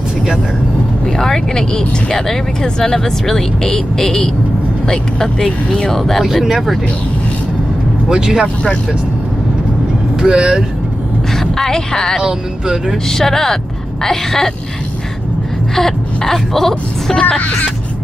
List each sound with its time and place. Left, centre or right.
1.0 s speech: centre
6.4 s speech: centre
8.1 s speech: centre
10.1 s speech: right
11.3 s a woman's voice: centre
12.2 s speech: centre
12.9 s speech: centre
15.7 s speech: centre
17.4 s speech: left